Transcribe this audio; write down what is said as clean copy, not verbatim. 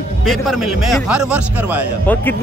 Paper मिल में हर वर्ष करवाया जाता है। और कितने?